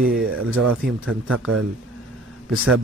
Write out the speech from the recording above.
الجراثيم تنتقل بسبب.